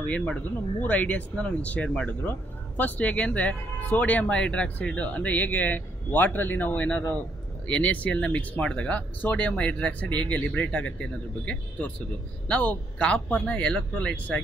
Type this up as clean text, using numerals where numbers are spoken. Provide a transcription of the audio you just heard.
ಏನು ಮಾಡಿದ್ರು, ಮೂರು ಐಡಿಯಾಸ್ನ ನಾವು ಇಲ್ಲಿ ಶೇರ್ ಮಾಡಿದ್ರು. ಫಸ್ಟ್ ಹೇಗೆ ಅಂದರೆ ಸೋಡಿಯಂ ಹೈಡ್ರಾಕ್ಸೈಡ್ ಅಂದರೆ ಹೇಗೆ ವಾಟ್ರಲ್ಲಿ ನಾವು ಏನಾದ್ರು NaClನ ಮಿಕ್ಸ್ ಮಾಡಿದಾಗ ಸೋಡಿಯಂ ಹೈಡ್ರಾಕ್ಸೈಡ್ ಹೇಗೆ ಲಿಬ್ರೇಟ್ ಆಗುತ್ತೆ ಅನ್ನೋದ್ರ ಬಗ್ಗೆ ತೋರಿಸಿದ್ರು. ನಾವು ಕಾಪರ್ನ ಎಲೆಕ್ಟ್ರೋಲೈಟ್ಸ್ ಆಗಿ.